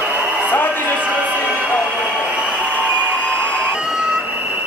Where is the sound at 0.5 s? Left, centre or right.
Left.